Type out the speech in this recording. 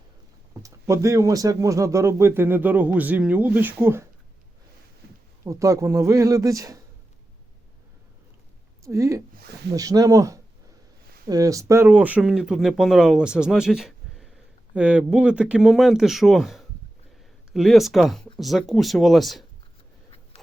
Подивимося, як можна доробити недорогу зимню удочку. Отак вона виглядить. І почнемо з першого, що мені тут не понравилося. Значить, були такі моменти, що леска закусувалась.